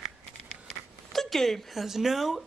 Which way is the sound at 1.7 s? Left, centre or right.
Centre.